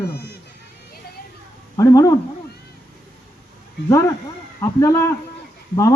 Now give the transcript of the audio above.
जातो. आणि म्हणून जर आपल्याला बाबा.